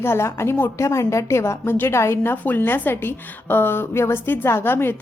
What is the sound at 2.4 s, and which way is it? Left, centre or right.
A woman's voice, left.